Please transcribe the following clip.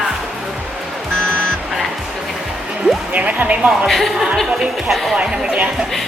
เอาละดูกันนะ ยังไม่ทันได้มองเลยนะคะก็รีบแคปเอาไว้นะเมื่อกี้